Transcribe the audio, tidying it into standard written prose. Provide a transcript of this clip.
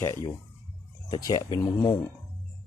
ะอยู่ แต่แฉะเป็นม่วงๆ